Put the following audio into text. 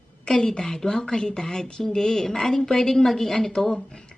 Kalidad. Wow, kalidad. Hindi. Maaring pwedeng maging ano to,